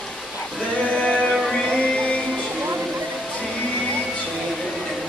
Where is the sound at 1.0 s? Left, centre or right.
Centre.